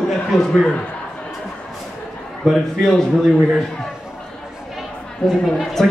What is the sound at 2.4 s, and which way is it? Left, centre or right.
Speech, centre.